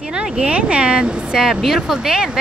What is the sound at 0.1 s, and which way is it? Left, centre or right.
Speech, right.